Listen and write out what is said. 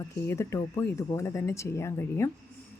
നമുക്ക് ഏത് ടോപ്പും ഇതുപോലെ തന്നെ ചെയ്യാൻ കഴിയും.